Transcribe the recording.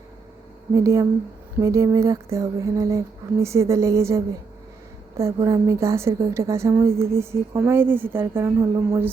মিডিয়ামে রাখতে হবে, নাহলে নিচে লেগে যাবে। তারপর আমি গাছের কয়েকটা কাঁচামরিচ দিয়ে দিয়েছি, কমাই দিয়েছি, তার কারণ হলো মরিচ।